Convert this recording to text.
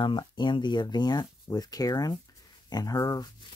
In the event with Karen and her.